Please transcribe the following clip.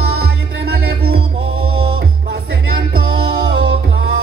Y entre más le fumo, más se me antoja.